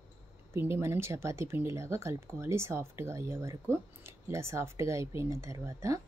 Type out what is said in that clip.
పిండి మనం చపాతీ పిండిలాగా కలుపుకోవాలి సాఫ్ట్గా అయ్యే వరకు. ఇలా సాఫ్ట్గా అయిపోయిన తర్వాత.